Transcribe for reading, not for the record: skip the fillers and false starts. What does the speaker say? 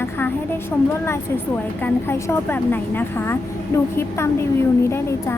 นะคะ ให้ได้ชมลวดลายสวยๆกันใครชอบแบบไหนนะคะ ดูคลิปตามรีวิวนี้ได้เลยจ้า